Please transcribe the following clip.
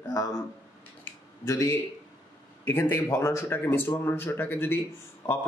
যদি এখান থেকে ভগ্নাংশটাকে, মিশ্র ভগ্নাংশটাকে যদি